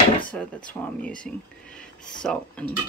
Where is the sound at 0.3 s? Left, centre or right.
Centre.